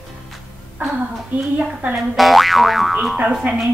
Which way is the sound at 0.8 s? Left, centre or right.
Right.